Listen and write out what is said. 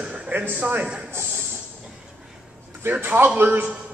and science. They're toddlers.